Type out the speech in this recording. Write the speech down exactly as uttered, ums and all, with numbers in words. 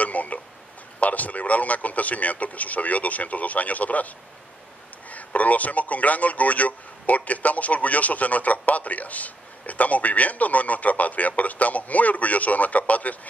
Del mundo para celebrar un acontecimiento que sucedió doscientos dos años atrás. Pero lo hacemos con gran orgullo porque estamos orgullosos de nuestras patrias. Estamos viviendo no en nuestra patria, pero estamos muy orgullosos de nuestras patrias.